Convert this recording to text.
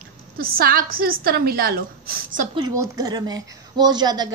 तो साग से इस तरह मिला लो। सब कुछ बहुत गर्म है, बहुत ज़्यादा।